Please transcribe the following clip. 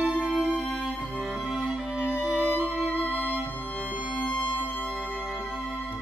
(no speech)